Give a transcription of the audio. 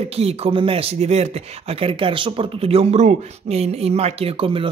Chi come me si diverte a caricare soprattutto gli homebrew in macchine come lo